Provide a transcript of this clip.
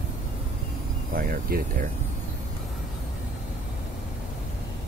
If I can ever get it there.